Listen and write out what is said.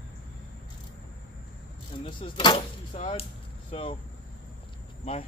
And this is the rusty side. So my